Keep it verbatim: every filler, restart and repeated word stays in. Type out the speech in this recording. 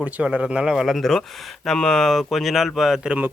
பிடிச்சி வளர்கிறதுனால வளர்ந்துரும். நம்ம கொஞ்ச நாள் ப திரும்ப.